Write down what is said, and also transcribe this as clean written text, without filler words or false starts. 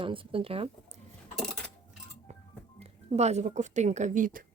Сантандре. Базова кофтинка від